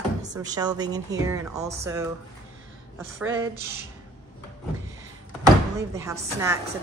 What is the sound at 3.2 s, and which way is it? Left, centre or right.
Speech, centre.